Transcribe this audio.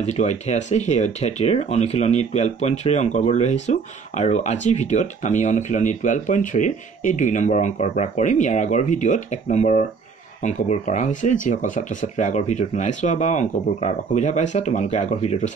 যিটো অধ্যায় আছে, সেই অধ্যায়টিৰ অনুশীলনী 12.3 অংকবোৰ লৈ আহিছোঁ আৰু আজিৰ ভিডিঅ'ত আমি অনুশীলনী 12.3ৰ এই 2 নম্বৰ অংকৰ পৰা কৰিম। ইয়াৰ আগৰ ভিডিঅ'ত 1 নম্বৰৰ অংকবোৰ কৰা হৈছে। যিসকল ছাত্ৰ ছাত্ৰীয়ে আগৰ ভিডিঅ'টো নাই চোৱা বা অংকবোৰ কৰাত অসুবিধা পাইছা, তোমালোকে আগৰ ভিডিঅ'টো।